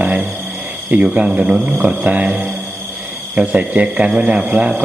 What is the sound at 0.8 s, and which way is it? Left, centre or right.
Speech, right.